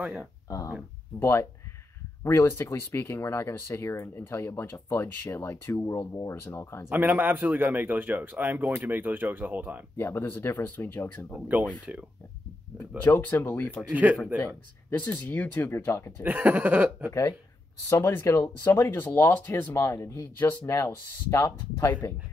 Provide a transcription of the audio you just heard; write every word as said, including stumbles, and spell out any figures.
Oh, yeah. Um, yeah. But realistically speaking, we're not going to sit here and, and tell you a bunch of fudge shit like two world wars and all kinds of I mean, I'm absolutely going to make those jokes. I'm going to make those jokes the whole time. Yeah, but there's a difference between jokes and belief. Going to. But jokes and belief are two different Yeah, they things. This is YouTube you're talking to. Okay? Somebody's gonna somebody just lost his mind and he just now stopped typing.